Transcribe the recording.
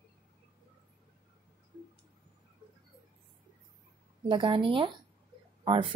लगानी है और फिर।